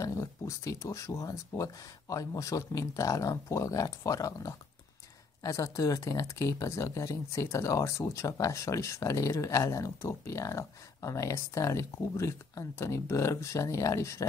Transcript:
Pusztító suhancból agymosott mintaállampolgárt faragnak. Ez a történet képezi a gerincét az arculcsapással is felérő ellenutópiának, amelyet Stanley Kubrick Anthony Burgess zseniális.